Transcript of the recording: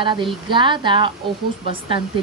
Delgada, ojos bastante